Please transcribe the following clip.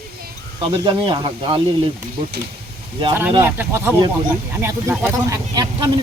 তাদেরকে আমি গালি বলছি যে আপনারা স্যার, আমি একটা কথা বলবো ইয়ে করি। আপনাকে। আমি এতদিন কথা একটা মিনিট।